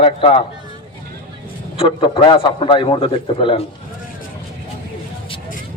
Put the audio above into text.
একটা ছোট্ট প্রয়াস আপনারা এই মুহূর্তে দেখতে পেলেন।